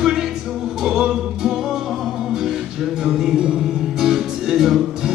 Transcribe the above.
会走火入魔，只有你自由的。